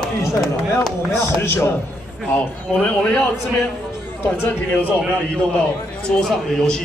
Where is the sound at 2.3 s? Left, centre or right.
Left.